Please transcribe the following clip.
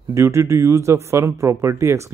Duty to use the firm property.